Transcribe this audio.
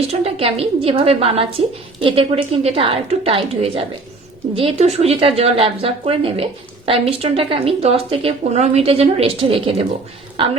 মিশ্রণটাকে আমি যেভাবে বানাচ্ছি এতে করে কিন্তু এটা আর একটু টাইট হয়ে যাবে। যেহেতু সুজিটা জল অ্যাবজর্ব করে নেবে, তাই মিশ্রণটাকে আমি 10 থেকে 15 মিনিটের জন্য রেস্টে রেখে দেবো। আমরা।